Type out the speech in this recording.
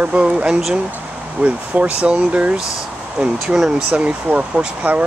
Turbo engine with 4 cylinders and 274 horsepower.